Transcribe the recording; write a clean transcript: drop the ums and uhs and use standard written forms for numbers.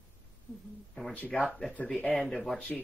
Mm-hmm. And when she got to the end of what she